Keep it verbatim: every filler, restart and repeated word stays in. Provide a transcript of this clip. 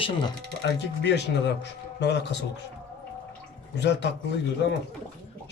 Yaşında. Erkek bir yaşında daha kuş. Ne kadar kasalı kuş. Güzel taklalı gidiyordu ama.